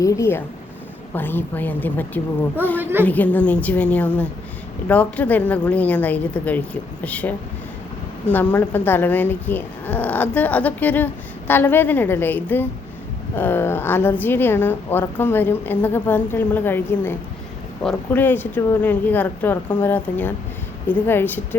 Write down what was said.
പേടിയാണ്, ഉറങ്ങിപ്പോയാൽ എന്തെങ്കിലും പറ്റി പോകുമോ, എനിക്കെന്തോ നെഞ്ചുവേദനയാവുമെന്ന്. ഡോക്ടർ തരുന്ന ഗുളിക ഞാൻ ധൈര്യത്തിൽ കഴിക്കും. പക്ഷേ നമ്മളിപ്പം തലവേദനയ്ക്ക് അതൊക്കെ ഒരു തലവേദനയുടെ അല്ലേ, ഇത് അലർജിയുടെയാണ്, ഉറക്കം വരും എന്നൊക്കെ പറഞ്ഞിട്ടല്ലേ നമ്മൾ കഴിക്കുന്നത്. ഉറക്കഗുളിക കഴിച്ചിട്ട് പോലും എനിക്ക് കറക്റ്റ് ഉറക്കം വരാത്ത ഞാൻ ഇത് കഴിച്ചിട്ട്.